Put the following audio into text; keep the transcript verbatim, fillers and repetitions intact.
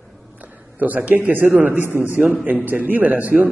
Entonces aquí hay que hacer una distinción entre liberación.